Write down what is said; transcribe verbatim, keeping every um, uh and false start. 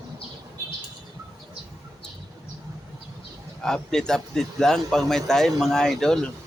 Update, update lang pag may time, mga idol.